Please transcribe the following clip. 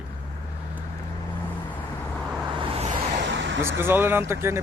Ми сказали, нам таке не.